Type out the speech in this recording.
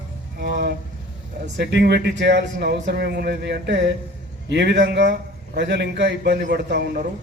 Setting పెట్టి చేయాల్సిన అవసరం ఏమున్నది అంటే, ఏ విధంగా ప్రజలు ఇంకా ఇబ్బంది పడుతూ ఉన్నారు.